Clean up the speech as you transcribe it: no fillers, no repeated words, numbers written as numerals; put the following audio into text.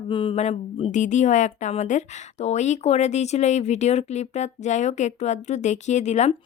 মানে দিদি হয় একটা আমাদের, তো ওই করে দিয়েছিলো এই ভিডিওর ক্লিপটা। যাই হোক, একটু আধটু দেখিয়ে দিলাম।